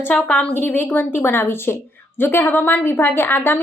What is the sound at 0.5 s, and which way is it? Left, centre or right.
A woman's voice, left.